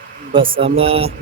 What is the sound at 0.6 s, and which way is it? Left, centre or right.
Speech, right.